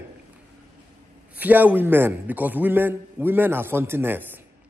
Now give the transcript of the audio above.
Fear women, because women are something else.